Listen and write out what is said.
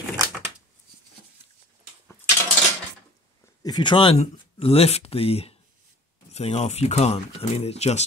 If you try and lift the thing off, you can't. I mean, it's just